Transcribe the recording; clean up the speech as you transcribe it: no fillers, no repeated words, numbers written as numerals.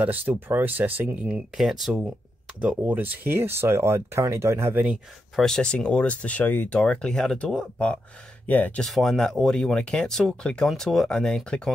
That are still processing, you can cancel the orders here. So I currently don't have any processing orders to show you directly how to do it, but yeah, just find that order you want to cancel, click onto it, and then click on